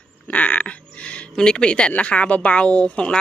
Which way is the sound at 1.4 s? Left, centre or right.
Centre.